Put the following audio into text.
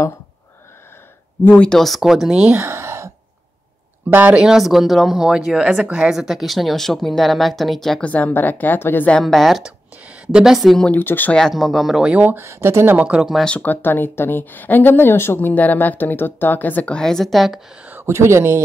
nyújtózkodni. Bár én azt gondolom, hogy ezek a helyzetek is nagyon sok mindenre megtanítják az embereket, vagy az embert, de beszéljünk mondjuk csak saját magamról, jó? Tehát én nem akarok másokat tanítani. Engem nagyon sok mindenre megtanítottak ezek a helyzetek, hogy hogyan éljek.